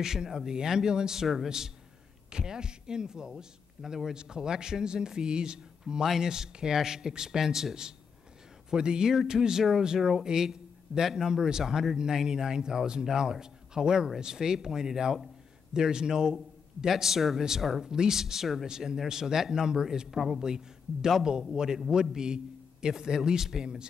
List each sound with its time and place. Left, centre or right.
0.0 s a man's voice: centre
21.2 s a man's voice: centre